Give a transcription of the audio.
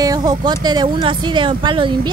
Jocote de uno así de un palo de invierno.